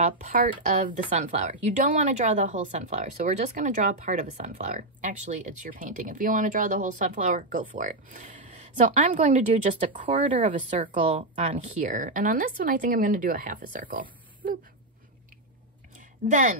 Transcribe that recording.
Part of the sunflower. You don't want to draw the whole sunflower, so we're just going to draw part of a sunflower. Actually, it's your painting. If you want to draw the whole sunflower, go for it. So I'm going to do just a quarter of a circle on here. And on this one, I think I'm going to do a half a circle. Boop. Then